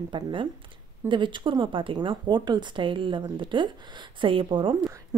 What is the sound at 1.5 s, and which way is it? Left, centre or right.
Speech, right.